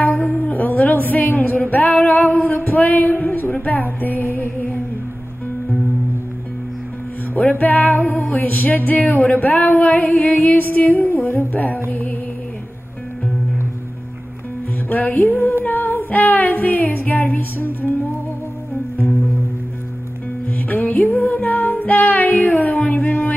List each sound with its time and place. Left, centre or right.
0.4 s a sound: left
4.0 s music: left
7.3 s music: left
14.9 s music: left
15.6 s female singing: left
16.1 s music: left
20.4 s music: left